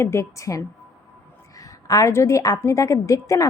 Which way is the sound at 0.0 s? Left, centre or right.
Left.